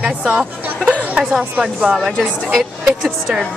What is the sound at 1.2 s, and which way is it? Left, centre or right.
Speech, right.